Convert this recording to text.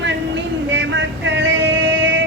മണ്ണിന്റെ മക്കളെ.